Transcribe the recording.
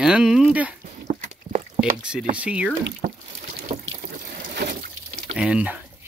And exit is here. And